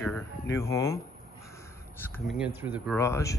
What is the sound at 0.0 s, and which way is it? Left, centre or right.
Speech, centre.